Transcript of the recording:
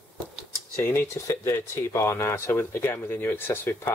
So you need to fit the T-bar now, so again within your accessory pack.